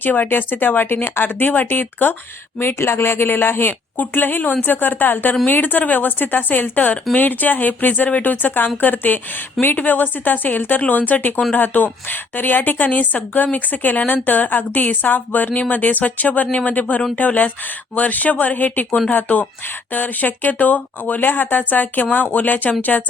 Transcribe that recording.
वाटी असते त्या वाटीने अर्धी वाटी इतकं मीठ लागल्या गेलेलं आहे. कुठलंही लोणचं करताल तर मीठ जर व्यवस्थित असेल तर मीठ जे आहे प्रिझर्वेटिव्हचं काम करते. मीठ व्यवस्थित असेल तर लोणचं टिकून राहतो. तर या ठिकाणी सगळं मिक्स केल्यानंतर अगदी साफ बरणीमध्ये, स्वच्छ बरणीमध्ये भरून ठेवल्यास वर्षभर हे टिकून राहतो. तर शक्यतो ओल्या हाताचा किंवा ओल्या चमच्याचा.